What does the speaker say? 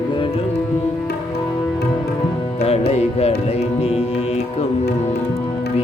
தடைகளை நீக்கும்.